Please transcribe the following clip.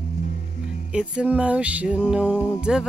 It's emotional.